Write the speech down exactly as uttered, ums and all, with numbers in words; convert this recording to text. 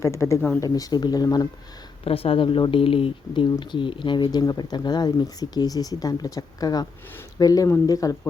పెద్ద పెద్దగా ఉంటాయి మిశ్రీ బిళ్ళలు. మనం ప్రసాదంలో డైలీ దేవుడికి నైవేద్యంగా పెడతాం కదా, అది మిక్సీకి వేసేసి దాంట్లో చక్కగా వెళ్ళే ముందే కలుపుకొని.